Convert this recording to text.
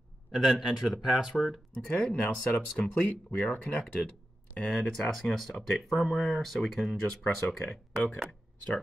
And then enter the password. Okay, now setup's complete. We are connected. And it's asking us to update firmware, so we can just press OK. Okay, start.